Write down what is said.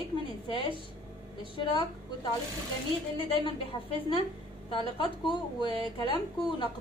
ما ننساش الاشتراك والتعليق الجميل اللي دايما بيحفزنا، تعليقاتكم وكلامكم.